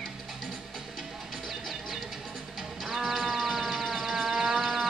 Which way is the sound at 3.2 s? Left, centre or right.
Centre.